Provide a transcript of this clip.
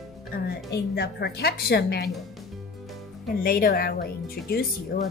In the protection manual. And later I will introduce you.